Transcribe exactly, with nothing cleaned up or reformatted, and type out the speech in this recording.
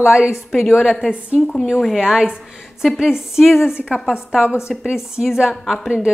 Salário superior até cinco mil reais, você precisa se capacitar, você precisa aprender.